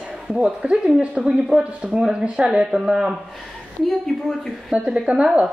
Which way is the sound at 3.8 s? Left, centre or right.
Centre.